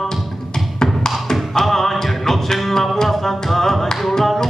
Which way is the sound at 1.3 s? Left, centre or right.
Centre.